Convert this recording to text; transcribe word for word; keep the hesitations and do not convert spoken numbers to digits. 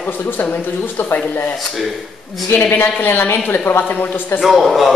Posto giusto, nel momento giusto, fai delle... Sì. Vi viene bene anche l'allenamento, le provate molto spesso? No, no.